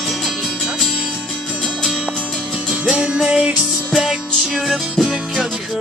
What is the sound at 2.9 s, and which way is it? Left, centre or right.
Music, centre.